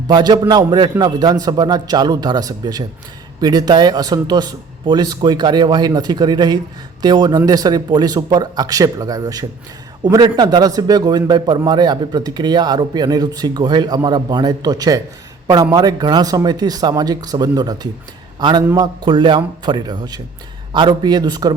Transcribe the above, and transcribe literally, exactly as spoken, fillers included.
ભાજપના ઉમરેઠના વિધાનસભાના ચાલુ ધારાસભ્ય છે. પીડિતાએ અસંતોષ, પોલીસ કોઈ કાર્યવાહી નથી કરી રહી તેવો નંદેસરી પોલીસ ઉપર આક્ષેપ લગાવ્યો છે. ઉમરેઠના ધારાસભ્ય ગોવિંદભાઈ પરમારે આપી પ્રતિક્રિયા. આરોપી અનિરુદ્ધસિંહ ગોહિલ અમારા ભાણેજ તો છે, પણ અમારે ઘણા સમયથી સામાજિક સંબંધો નથી. આણંદમાં ખુલ્લેઆમ ફરી રહ્યો છે. આરોપીએ દુષ્કર્મ.